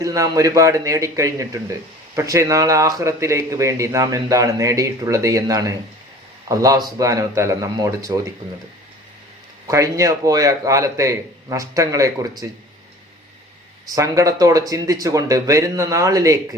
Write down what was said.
നാം ഒരുപാട് നേടിക്കഴിഞ്ഞിട്ടുണ്ട്. പക്ഷേ നാളെ ആഖിറത്തിലേക്ക് വേണ്ടി നാം എന്താണ് നേടിയിട്ടുള്ളത് എന്നാണ് അള്ളാഹു സുബ്ഹാനഹു വ തആല നമ്മോട് ചോദിക്കുന്നത്. കഴിഞ്ഞ പോയ കാലത്തെ നഷ്ടങ്ങളെക്കുറിച്ച് സങ്കടത്തോടെ ചിന്തിച്ചുകൊണ്ട് വരുന്ന നാളിലേക്ക്.